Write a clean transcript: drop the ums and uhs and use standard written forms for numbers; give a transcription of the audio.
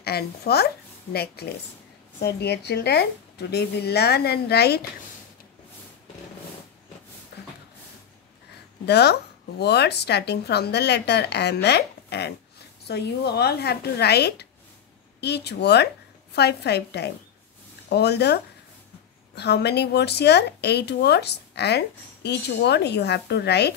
N for necklace. So dear children, today we learn and write the words starting from the letter M and N. So you all have to write each word 5 5 times. All the how many words here? 8 words, and each word you have to write.